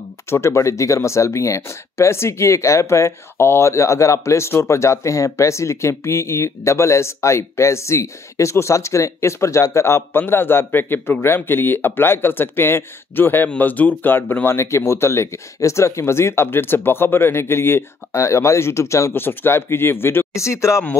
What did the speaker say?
छोटे बड़े दीगर मसाइल भी हैं। पैसी की एक ऐप है और अगर आप प्ले स्टोर पर जाते हैं, पैसी लिखें PESSI, पैसी, इसको सर्च करें। इस पर जाकर आप 15,000 रुपये के प्रोग्राम के लिए अप्लाई कर सकते हैं, जो है मजदूर कार्ड बनवाने के मुतल्लिक। इस तरह की मजीद अपडेट से बाखबर रहने के लिए हमारे यूट्यूब चैनल को सब्सक्राइब कीजिए। वीडियो इसी तरह।